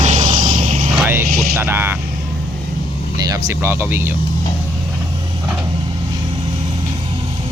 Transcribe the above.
ไปกุดตาดา นี่ครับ10 ล้อก็วิ่งอยู่